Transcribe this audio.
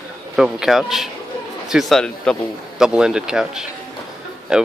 Purple couch. Two-sided double-ended couch.